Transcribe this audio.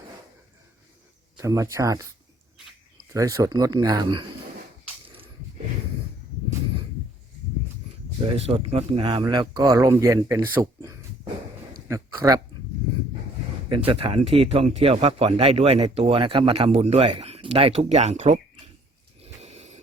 ธรรมชาติ สวยสดงดงาม สวยสดงดงามแล้วก็ร่มเย็นเป็นสุข นะครับ เป็นสถานที่ท่องเที่ยวพักผ่อนได้ด้วยในตัวนะครับ มาทำบุญด้วย ได้ทุกอย่างครบ